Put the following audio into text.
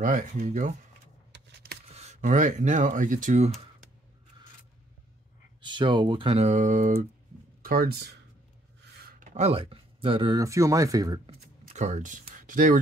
Right, here you go. All right, now I get to show what kind of cards I like that are a few of my favorite cards. Today we're